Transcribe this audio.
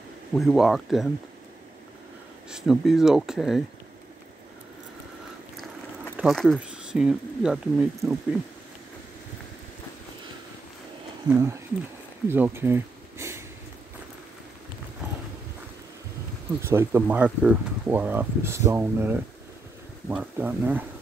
We walked in. Snoopy's okay. Tucker's seen, got to meet Snoopy. Yeah, he's okay. Looks like the marker wore off the stone that it marked on there.